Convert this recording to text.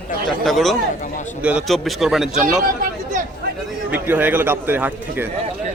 চারটা গরু 2024 কোরবানির জন্য বিক্রি হয়ে গেল গাবতলী হাট থেকে।